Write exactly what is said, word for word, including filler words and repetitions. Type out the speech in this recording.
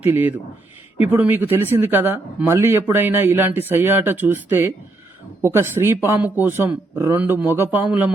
లేదు. ఇప్పుడు మీకు తెలిసింది కదా, మళ్ళీ ఎప్పుడైనా ఇలాంటి సయ్యాట చూస్తే ఒక స్త్రీ పాము కోసం రెండు మగ పాముల.